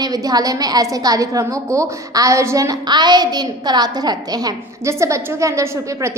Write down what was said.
विद्यालय में ऐसे कार्यक्रमों को आयोजन आए दिन कराते रहते हैं, जिससे बच्चों के अंदर छुपी।